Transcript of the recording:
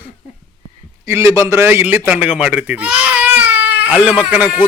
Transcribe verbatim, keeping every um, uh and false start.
ಇಲ್ಲಿ ಬಂದ್ರೆ ಇಲ್ಲಿ ತಣ್ಣಗ ಮಾಡಿರ್ತೀವಿ, ಅಲ್ಲಿ ಮಕ್ಕಳ.